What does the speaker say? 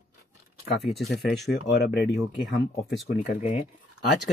काफ़ी अच्छे से फ्रेश हुए और अब रेडी होके हम ऑफिस को निकल गए हैं। आज का।